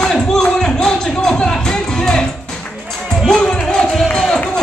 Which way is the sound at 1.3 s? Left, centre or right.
Centre.